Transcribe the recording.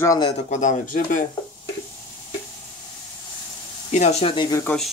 Grzane dokładamy grzyby i na średniej wielkości.